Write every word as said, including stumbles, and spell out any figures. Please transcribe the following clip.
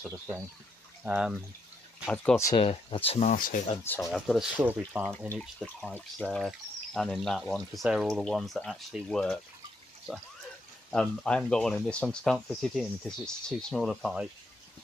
Sort of thing. Um, I've got a, a tomato, I'm sorry, I've got a strawberry plant in each of the pipes there and in that one, 'cause they're all the ones that actually work. So, um, I haven't got one in this one 'cause I can't fit it in 'cause it's too small a pipe.